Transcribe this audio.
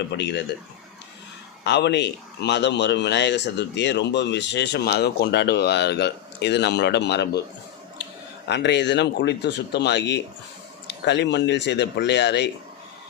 படுகிறது. ஆவணி மாதம் வரும் விநாயகர் சதுர்த்தியை ரொம்ப விசேஷமாக கொண்டாடுவார்கள். இது நம்மளோட மரபு. அன்றைய தினம் குளித்து சுத்தமாகி களிமண்ணில் செய்த பிள்ளையாரை.